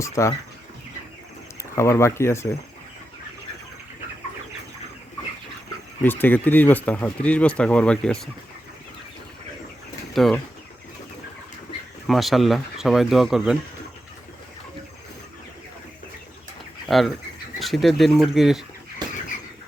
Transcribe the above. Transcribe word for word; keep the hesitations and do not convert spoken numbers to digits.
বস্তা খাবার বাকি আছে, বিশ থেকে তিরিশ বস্তা, হ্যাঁ তিরিশ বস্তা খাবার বাকি আছে। তো মাশাল্লাহ, সবাই দোয়া করবেন। আর শীতের দিন মুরগির।